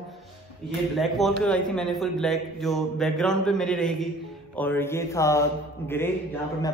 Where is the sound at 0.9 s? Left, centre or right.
Centre.